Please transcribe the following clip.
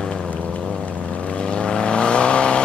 (no speech)